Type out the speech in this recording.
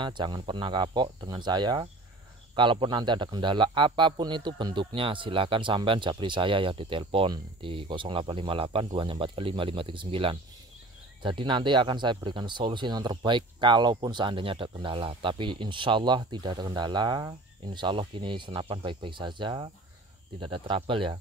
Jangan pernah kapok dengan saya. Kalaupun nanti ada kendala apapun itu bentuknya, silahkan sampean japri saya ya di telepon di 0858 245 539. Jadi nanti akan saya berikan solusi yang terbaik kalaupun seandainya ada kendala. Tapi insya Allah tidak ada kendala. Insya Allah kini senapan baik-baik saja, tidak ada trouble ya.